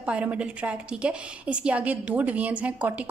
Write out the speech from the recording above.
Pyramidal track, ठीक है। इसकी आगे दो डिवीजन्स हैं, कॉर्टिको।